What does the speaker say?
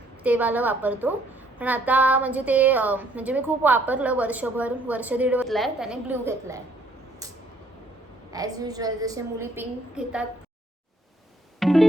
ते वालं वापरतो. पण आता म्हणजे ते म्हणजे मी खूप वापरलं वर्षभर, वर्ष दीड घेतला आहे, त्याने ब्ल्यू घेतला आहे. ॲज युजल जसे मुली पिंक घेतात.